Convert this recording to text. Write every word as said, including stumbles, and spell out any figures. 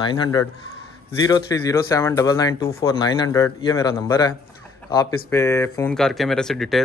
Nine hundred zero three zero seven double nine two four nine hundred ये मेरा number है। आप इस पर फ़ोन करके मेरे से डिटेल।